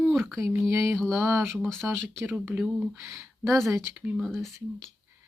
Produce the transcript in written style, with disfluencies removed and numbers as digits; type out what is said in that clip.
Муркай мені, я її глажу, масажики роблю. Да, зайчик мій малесенький.